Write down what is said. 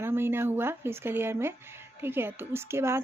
महीना हुआ fiscal year में, ठीक है। तो उसके बाद।